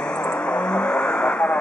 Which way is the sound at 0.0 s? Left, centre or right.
Left.